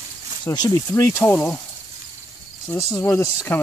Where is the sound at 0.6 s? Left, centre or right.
Left.